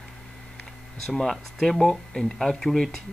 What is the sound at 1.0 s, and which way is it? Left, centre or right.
Speech, centre.